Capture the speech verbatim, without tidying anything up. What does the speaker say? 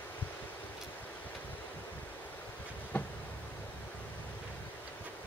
(no speech)